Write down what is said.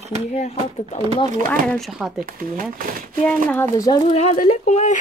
فيها حاطط الله اعلم شو حاطط فيها. في عنا هذا جارور، هذا لكم.